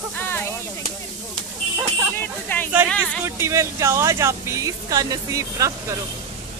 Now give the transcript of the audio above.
Sir की scooty में जाओ आज, आप भी इसका नसीब प्राप्त करो।